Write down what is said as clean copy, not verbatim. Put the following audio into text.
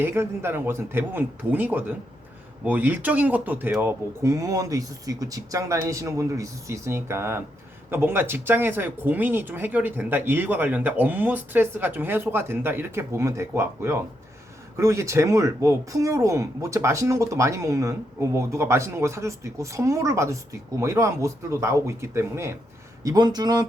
해결된다는 것은 대부분 돈이거든. 뭐 일적인 것도 돼요. 뭐 공무원도 있을 수 있고 직장 다니시는 분들 있을 수 있으니까. 그러니까 뭔가 직장에서의 고민이 좀 해결이 된다. 일과 관련된 업무 스트레스가 좀 해소가 된다. 이렇게 보면 될 것 같고요. 그리고 이게 재물, 뭐 풍요로움, 뭐 진짜 맛있는 것도 많이 먹는, 뭐 누가 맛있는 걸 사줄 수도 있고 선물을 받을 수도 있고 뭐 이러한 모습들도 나오고 있기 때문에 이번 주는.